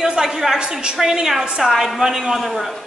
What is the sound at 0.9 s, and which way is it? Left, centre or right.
A woman's voice, centre.